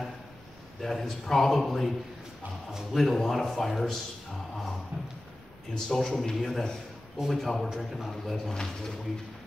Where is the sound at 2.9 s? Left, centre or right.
Centre.